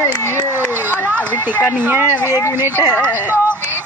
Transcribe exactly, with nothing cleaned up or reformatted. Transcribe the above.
अभी टिका नहीं है, अभी एक मिनट है।